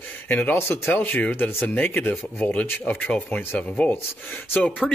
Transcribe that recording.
And it also tells you that it's a negative voltage of 12.7 volts. So a pretty